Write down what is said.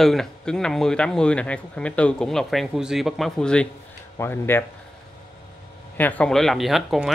Nè, cứng 50 80 nè, 2 phút 24, cũng là phen Fuji, bắt máy Fuji, ngoại hình đẹp ha, không lỗi lầm gì hết. Con máy.